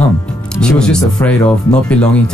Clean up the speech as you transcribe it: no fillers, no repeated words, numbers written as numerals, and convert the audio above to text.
She was just afraid of not belonging to.